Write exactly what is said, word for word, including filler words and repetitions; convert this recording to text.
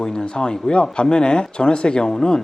있는 상황이고요. 반면에 전월세 경우는